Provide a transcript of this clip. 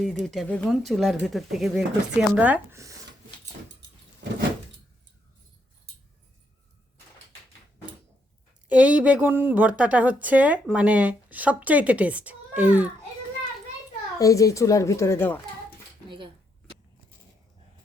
দুইটা বেগুন চুলার ভিতর থেকে বের করছি আমরা। এই বেগুন ভর্তাটা হচ্ছে মানে সবচাইতে টেস্ট, এই যে চুলার ভিতরে দেওয়া।